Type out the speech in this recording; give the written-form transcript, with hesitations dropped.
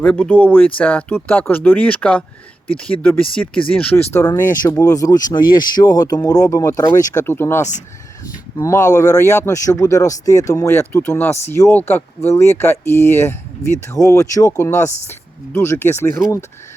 Вибудовується. Тут також доріжка, підхід до бесідки з іншої сторони, щоб було зручно, є з чого, тому робимо. Травичка тут у нас маловероятно, що буде рости, тому як тут у нас йолка велика і від голочок у нас дуже кислий ґрунт.